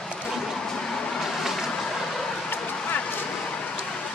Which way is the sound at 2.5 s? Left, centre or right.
Left.